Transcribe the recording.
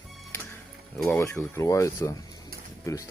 Лавочка закрывается, перестает.